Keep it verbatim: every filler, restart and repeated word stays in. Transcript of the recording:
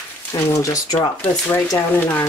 And we'll just drop this right down in our